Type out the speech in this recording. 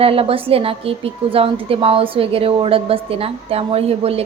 करायला बसले ना की पिकू जाऊन तिथे मांस वगैरे ओढत बसते ना, त्यामुळे हे बोलले.